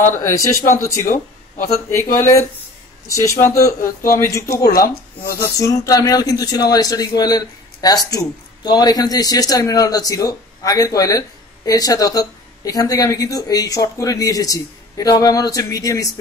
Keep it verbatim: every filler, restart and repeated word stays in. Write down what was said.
শেষ প্রান্ত ছিল, অর্থাৎ এই কয়েলের শেষ প্রান্ত তো আমি যুক্ত করলাম, অর্থাৎ শুরুর টার্মিনাল কিন্তু ছিল আমার স্টার্টিং কয়েলের এস টু। তো আমার এখানে যে শেষ টার্মিনালটা ছিল আগের কয়েলের, এর সাথে অর্থাৎ এখান থেকে আমি কিন্তু এই শর্ট করে নিয়ে এসেছি। এটা হবে আমার হচ্ছে মিডিয়াম।